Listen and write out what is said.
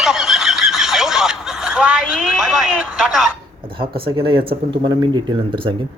आता हा कसा केला याचा पण तुम्हाला मी डिटेल नंतर सांगेन.